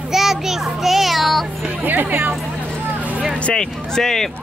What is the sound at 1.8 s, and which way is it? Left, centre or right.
Speech, right.